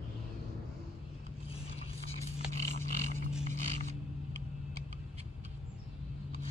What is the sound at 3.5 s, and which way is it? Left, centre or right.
Creak, right.